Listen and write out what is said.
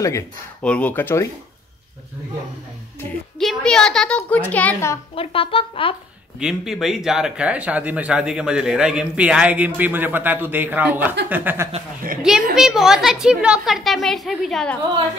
लगे। और वो कचौरी गिम्पी होता तो कुछ कहता। और पापा आप? गिम्पी भाई जा रखा है शादी में, शादी के मजे ले रहा है। गिम्पी आए, गिम्पी मुझे पता है तू देख रहा होगा। गिम्पी बहुत अच्छी ब्लॉग करता है मेरे से भी ज्यादा।